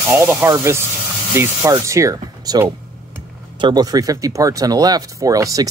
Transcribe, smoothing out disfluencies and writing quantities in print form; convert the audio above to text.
All the harvest, these parts here. So turbo 350 parts on the left, 4L60